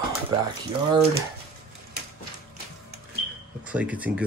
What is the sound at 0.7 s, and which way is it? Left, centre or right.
Speech, centre.